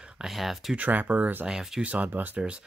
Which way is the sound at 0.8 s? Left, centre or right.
Right.